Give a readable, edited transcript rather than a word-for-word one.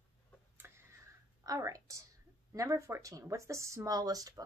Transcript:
All right, number 14. What's the smallest book